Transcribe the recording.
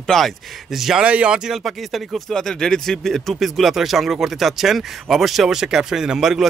Price. যারা এই original Pakistani খুবসুরাতের ready 3 2 পিসগুলো আপনারা সংগ্রহ করতে চাচ্ছেন, অবশ্যই অবশ্যই ক্যাপশনে নাম্বারগুলো।